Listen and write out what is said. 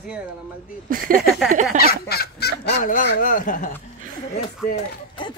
Ciega la maldita. Vámonos, vámonos, vámonos.